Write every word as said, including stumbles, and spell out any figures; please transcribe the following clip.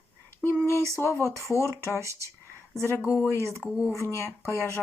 Niemniej słowo twórczość z reguły jest głównie kojarzone.